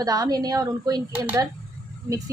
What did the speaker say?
बादाम लेने हैं और उनको इनके अंदर मिक्सी।